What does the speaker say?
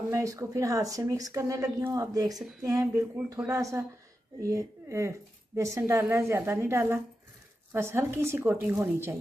मैं इसको फिर हाथ से मिक्स करने लगी हूँ। आप देख सकते हैं बिल्कुल थोड़ा सा ये बेसन डाला है, ज़्यादा नहीं डाला, बस हल्की सी कोटिंग होनी चाहिए।